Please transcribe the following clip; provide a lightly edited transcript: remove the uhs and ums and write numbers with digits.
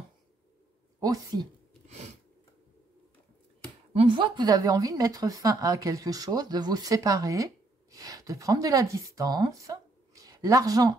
Aussi. On voit que vous avez envie de mettre fin à quelque chose, de vous séparer, de prendre de la distance. L'argent.